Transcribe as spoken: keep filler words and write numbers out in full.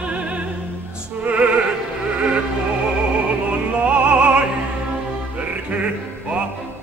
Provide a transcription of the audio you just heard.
Se teco non l'hai, perché va?